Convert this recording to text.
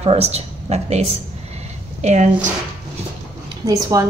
First, like this. And this one.